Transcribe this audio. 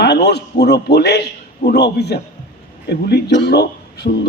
মানুষ, কোনো পুলিশ, কোনো অফিসার, এগুলির জন্য সুন্দর।